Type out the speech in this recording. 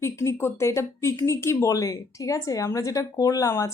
Picnic করতে, এটা পিকনিকই বলে, ঠিক আছে? আমরা যেটা করলাম আজকে।